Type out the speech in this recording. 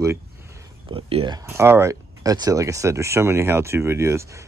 But yeah, all right, that's it. Like I said, there's so many how-to videos.